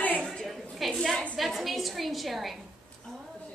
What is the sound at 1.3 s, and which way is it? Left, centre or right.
A woman's voice, centre.